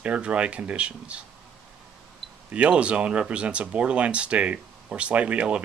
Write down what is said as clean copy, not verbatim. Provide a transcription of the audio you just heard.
Air-dry conditions. The yellow zone represents a borderline state or slightly elevated.